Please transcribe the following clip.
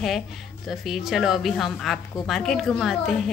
है। तो फिर चलो अभी हम आपको मार्केट घुमाते हैं।